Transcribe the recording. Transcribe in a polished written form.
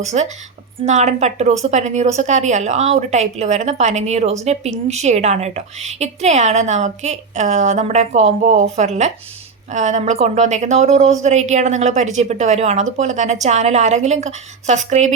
Rose, നാടൻ പട്ട് rose, പനിനീർ റോസൊക്കെ അറിയാമല്ലോ, ആ ഒരു ടൈപ്പിൽ വരുന്ന പനിനീർ റോസിന്റെ പിങ്ക് ഷെയ്ഡാണ് കേട്ടോ. ഇത്രയാണ് നമുക്ക് നമ്മുടെ കോംബോ ഓഫറിൽ നമ്മൾ കൊണ്ടുവന്നേക്കുന്ന ഓരോ റോസ് വെറൈറ്റിയാണ് നിങ്ങൾ പരിചയപ്പെട്ട് വരുവാണ്. അതുപോലെ തന്നെ ചാനൽ ആരെങ്കിലും സബ്സ്ക്രൈബ്